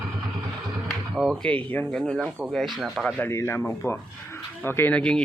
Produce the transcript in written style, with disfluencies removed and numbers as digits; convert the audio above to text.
Okay, yun, ganun lang po guys. Napakadali lamang po. Okay, naging